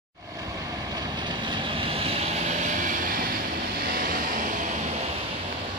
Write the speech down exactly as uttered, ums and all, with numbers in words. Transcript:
(no speech)